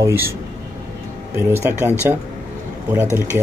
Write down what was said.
Hizo. Pero esta cancha, por aterquedad.